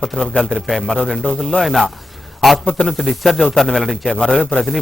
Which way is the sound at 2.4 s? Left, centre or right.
Centre.